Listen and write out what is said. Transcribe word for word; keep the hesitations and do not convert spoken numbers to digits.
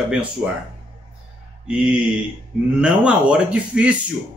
Abençoar. E não a hora difícil.